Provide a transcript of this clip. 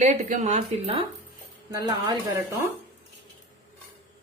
பிளேட்டுக்கு மாத்திடலாம். நல்லா ஆறி வரட்டும்.